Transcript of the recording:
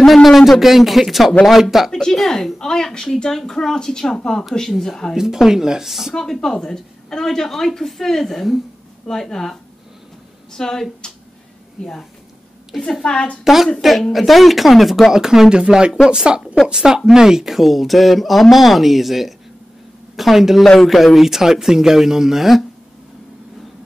And then they'll end up getting kicked up. Well, But you know, I actually don't karate chop our cushions at home. It's pointless. I can't be bothered, and I don't. I prefer them like that. So, yeah, it's a fad. It's a thing. They kind of got a kind of like, what's that make called? Armani, is it? Kind of logo-y type thing going on there.